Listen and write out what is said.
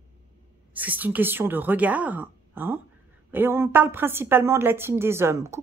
Parce que c'est une question de regard, hein. Et on parle principalement de la team des hommes.